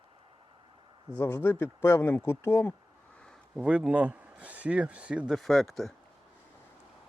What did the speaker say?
Завжди під певним кутом видно всі дефекти.